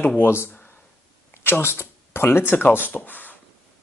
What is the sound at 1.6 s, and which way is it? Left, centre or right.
Speech, left.